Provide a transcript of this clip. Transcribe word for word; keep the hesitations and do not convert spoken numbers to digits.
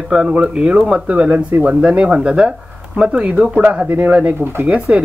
ಎಲೆಕ್ಟ್ರಾನ್ಗಳು ಏಳು ಮತ್ತು ವೆಲೆನ್ಸಿ ಒಂದನ್ನೇ ಹೊಂದದ ಮತ್ತು ಇದು ಕೂಡ ಹದಿನೇಳನೇ ಗುಂಪಿಗೆ ಸೇರಿ.